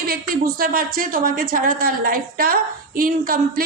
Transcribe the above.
ব্যক্তি বুঝতে পারছে তোমাকে ছাড়া তার লাইফটা ইনকমপ্লিট।